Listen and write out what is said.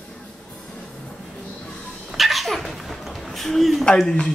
Allez.